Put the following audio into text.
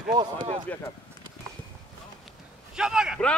Молодец, Бека.